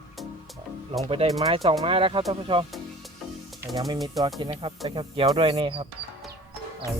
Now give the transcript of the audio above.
ลงไปได้ไม้สองไม้แล้วครับท่านผู้ชม แต่ยังไม่มีตัวกินนะครับแต่แค่เกี๊ยวด้วยนี่ครับ ไอ